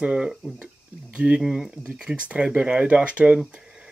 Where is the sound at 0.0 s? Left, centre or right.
Centre.